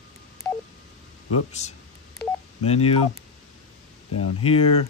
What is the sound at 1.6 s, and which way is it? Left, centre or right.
Speech, left.